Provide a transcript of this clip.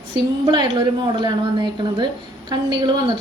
സിമ്പിളായിട്ടുള്ളൊരു മോഡലാണ് വന്നേക്കണത്. കണ്ണികൾ വന്നിട്ടുണ്ട്.